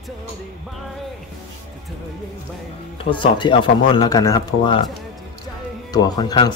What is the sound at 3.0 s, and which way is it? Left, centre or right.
Speech, centre.